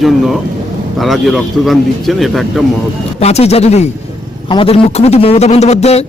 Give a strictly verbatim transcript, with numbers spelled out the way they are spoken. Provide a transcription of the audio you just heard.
জন্য তারা যে রক্তদান দিচ্ছেন, এটা একটা মহৎ। পাঁচই জানুয়ারি আমাদের মুখ্যমন্ত্রী মমতা বন্দ্যোপাধ্যায়।